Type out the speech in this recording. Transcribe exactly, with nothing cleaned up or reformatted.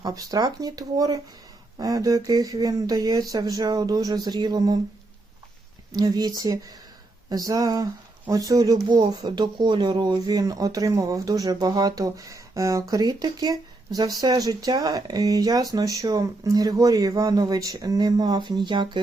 Абстрактні твори, до яких він дається вже у дуже зрілому віці. За оцю любов до кольору він отримував дуже багато критики. За все життя ясно, що Григорій Іванович не мав ніяких